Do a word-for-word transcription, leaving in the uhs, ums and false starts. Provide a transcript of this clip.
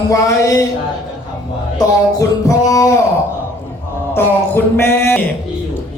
ไว้ ได้กระทำไว้ ต่อคุณพ่อ ต่อคุณพ่อ ต่อคุณแม่ ที่อยู่